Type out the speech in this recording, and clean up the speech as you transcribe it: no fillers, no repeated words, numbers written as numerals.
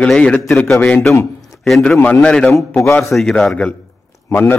எடுத்திருக்க வேண்டும் என்று மன்னரிடம் புகார் செய்கிறார்கள். மன்னர்.